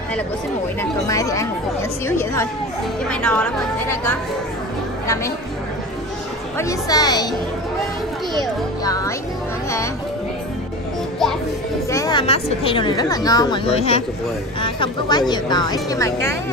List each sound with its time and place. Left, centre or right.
1.0 s speech: centre
6.6 s speech: centre
8.8 s speech: centre
11.9 s speech: centre